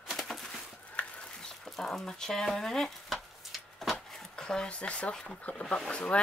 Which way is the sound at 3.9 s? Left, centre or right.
Centre.